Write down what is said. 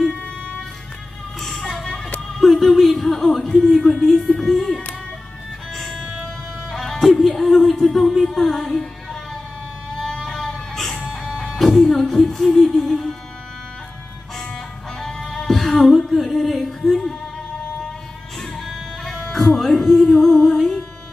มันต้องมีทางออกที่ดีกว่านี้สิพี่ ที่พี่แอลจะต้องไม่ตาย พี่ลองคิดให้ดีๆถ้าว่าเกิดอะไรขึ้น ขอให้พี่รู้เอาไว้